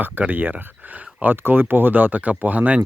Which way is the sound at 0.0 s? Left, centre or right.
Right.